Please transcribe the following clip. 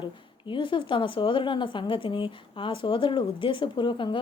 యూసుఫ్ తమ సోదరుడన్న సంగతిని ఆ సోదరులు ఉద్దేశపూర్వకంగా.